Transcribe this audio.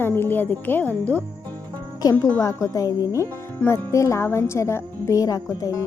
ನಾನಿಲ್ಲಿ ಅದಕ್ಕೆ ಒಂದು ಕೆಂಪು ಹೂವು ಹಾಕೋತಾ ಇದ್ದೀನಿ ಮತ್ತು ಲಾವಂಚದ ಬೇರು ಹಾಕೋತಾ ಇದ್ದೀನಿ.